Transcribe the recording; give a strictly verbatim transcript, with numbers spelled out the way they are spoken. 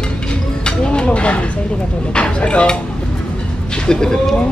Yung longganisa, hindi katulad. Ito.